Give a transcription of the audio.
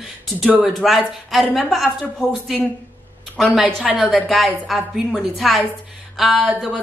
To do it, right? I remember after posting on my channel that, guys, I've been monetized, there was